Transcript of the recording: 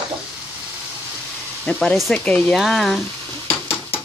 Me parece que ya.